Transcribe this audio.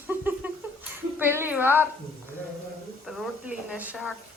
પહેલી વાર રોટલી ને શાક.